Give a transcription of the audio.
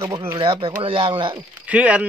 ก็บ่ถืกแล้ว ไปคนละอย่างแล้ว คืออัน